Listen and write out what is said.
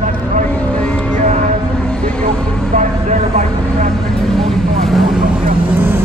The Yorkshire State Zero Base.